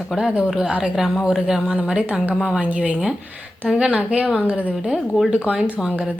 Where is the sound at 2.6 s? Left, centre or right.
Right.